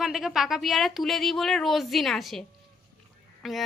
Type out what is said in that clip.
ওখান থেকে পাকা পেয়ারা তুলে দিই বলে রোজ দিন আসে।